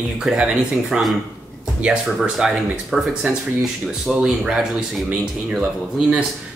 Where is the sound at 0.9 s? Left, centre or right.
Centre.